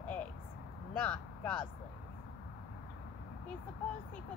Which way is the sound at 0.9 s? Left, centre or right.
Centre.